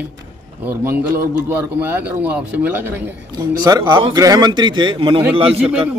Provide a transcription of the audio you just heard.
और मंगल और बुधवार को मैं आया करूंगा, आपसे मिला करेंगे। सर, आप गृह मंत्री थे मनोहर लाल सरकार।